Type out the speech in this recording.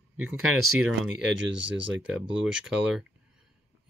You can kind of see it around the edges. There's like that bluish color.